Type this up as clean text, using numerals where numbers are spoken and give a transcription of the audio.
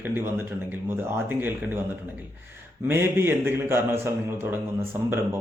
വന്നിട്ടുണ്ടെങ്കിൽ, ആദ്യം കേൾക്കേണ്ടി വന്നിട്ടുണ്ടെങ്കിൽ, മേ ബി എന്തെങ്കിലും കാരണവശാൽ നിങ്ങൾ തുടങ്ങുന്ന സംരംഭം.